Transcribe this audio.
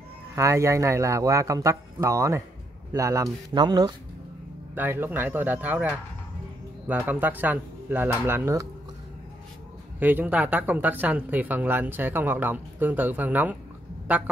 Hai dây này là qua công tắc đỏ này là làm nóng nước. Đây, lúc nãy tôi đã tháo ra. Và công tắc xanh là làm lạnh nước. Khi chúng ta tắt công tắc xanh thì phần lạnh sẽ không hoạt động. Tương tự phần nóng, tắt.